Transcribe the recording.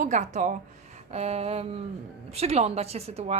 Bogato, przyglądać się sytuacji.